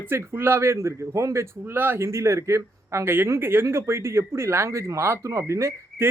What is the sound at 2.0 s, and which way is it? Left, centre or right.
Speech, right.